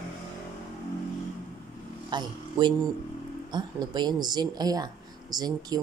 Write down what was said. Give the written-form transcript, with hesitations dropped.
Ay, when, ano ba yun? Zen, ay ZenQ.